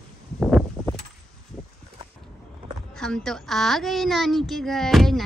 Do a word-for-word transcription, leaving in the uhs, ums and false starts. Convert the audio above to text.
हम तो आ गए नानी के घर।